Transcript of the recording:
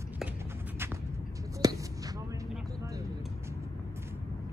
ごめんなさい。